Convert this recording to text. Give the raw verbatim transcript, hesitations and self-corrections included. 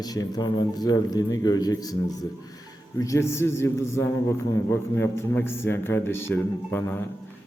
Şeyin tamamen düzeldiğini göreceksinizdir. Ücretsiz yıldızname bakımı, bakım yaptırmak isteyen kardeşlerim bana